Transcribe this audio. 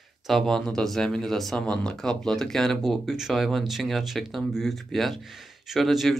Tabanını da zemini de samanla kapladık. Yani bu 3 hayvan için gerçekten büyük bir yer. Şöyle.